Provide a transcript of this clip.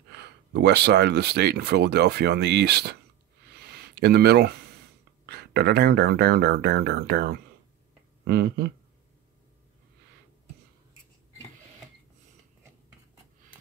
the west side of the state, and Philadelphia on the east. In the middle, down, down, down, down, down, down, down, down. Mm-hmm.